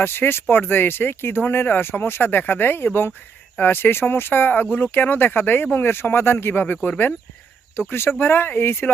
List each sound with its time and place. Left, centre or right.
0.0 s speech: left
7.9 s speech: left